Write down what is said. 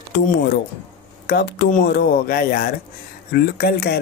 Tomorrow कब tomorrow होगा यार? कल कह।